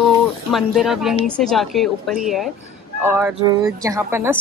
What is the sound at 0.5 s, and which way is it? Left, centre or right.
Speech, centre.